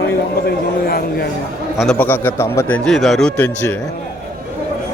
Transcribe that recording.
55 சொன்னது யாரும் கேட்கலாம். அந்த பக்கம் கத்து 55, இது 65.